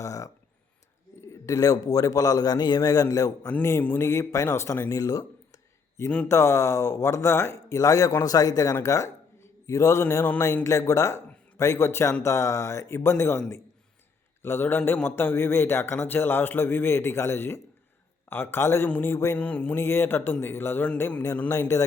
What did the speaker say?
లేవు, వరి పొలాలు కానీ ఏమే కానీ లేవు, అన్నీ మునిగి పైన వస్తున్నాయి నీళ్ళు. ఇంత వరద ఇలాగే కొనసాగితే కనుక ఈరోజు నేనున్న ఇంట్లోకి కూడా పైకి వచ్చే అంత ఇబ్బందిగా ఉంది. ఇలా చూడండి, మొత్తం వివిఐటి, ఆ కనచ్చే లాస్ట్లో వివిఐటి కాలేజీ, ఆ కాలేజీ మునిగేటట్టుంది. ఇలా చూడండి, నేనున్న ఇంటి దగ్గర.